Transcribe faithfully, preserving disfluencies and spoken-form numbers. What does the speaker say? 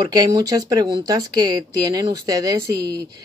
Porque hay muchas preguntas que tienen ustedes y.